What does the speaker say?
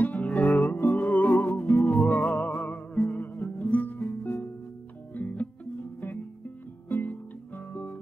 Through us.